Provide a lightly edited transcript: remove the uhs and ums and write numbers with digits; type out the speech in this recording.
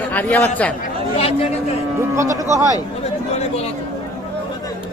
Area বাচ্চা, দুধ কতটুকু হয়?